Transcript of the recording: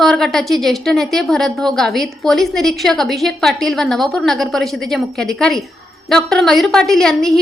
पवार गटाचे ज्येष्ठ नेते भरतभाऊ गावित, पोलीस निरीक्षक अभिषेक पाटील व नवापूर नगर परिषदेचे मुख्याधिकारी डॉक्टर मयूर पाटील यांनीही.